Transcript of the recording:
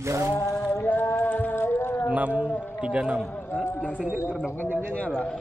Jam 6.36. Hah? Jangan senter dong, kan jamnya nyala.